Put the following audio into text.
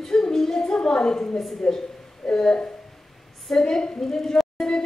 Bütün millete mal edilmesidir. Sebep, milli mücadele.